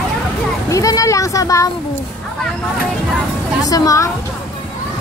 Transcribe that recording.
Dito na lang sa bamboo. Gusto mo?